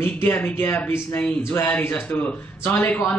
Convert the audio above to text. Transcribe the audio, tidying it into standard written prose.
Media बिच नै जुहारी जस्तो चलेको।